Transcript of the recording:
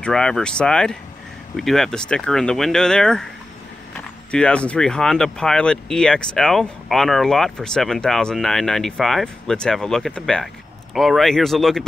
Driver's side, we do have the sticker in the window there. 2003 Honda Pilot EXL on our lot for $7,995. Let's have a look at the back. All right, here's a look at the